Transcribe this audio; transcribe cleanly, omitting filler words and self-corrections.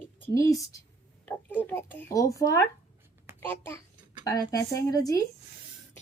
Nest. O for? পেঁচা ইংরেজি?